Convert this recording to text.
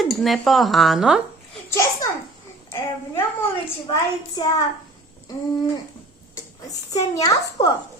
Непогано. Чесно, в ньому відчувається ось це м'яско.